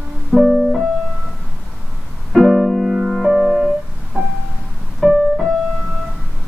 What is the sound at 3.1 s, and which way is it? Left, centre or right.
Music, centre.